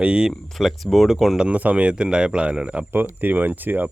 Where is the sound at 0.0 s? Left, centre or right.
Centre.